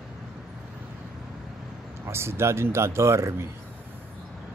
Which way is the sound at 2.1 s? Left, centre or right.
Right.